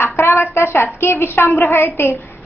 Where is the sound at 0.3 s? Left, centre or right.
Left.